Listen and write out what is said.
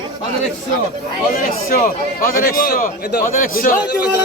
5100, 5100, 5100, 5100।